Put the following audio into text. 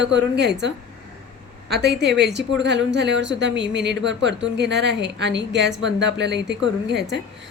करून घ्यायचं. आता इथे वेलची पूड घालून झाल्यावर सुद्धा मी मिनिटभर परतून घेणार आहे आणि गॅस बंद आपल्याला इथे करून घ्यायचा आहे.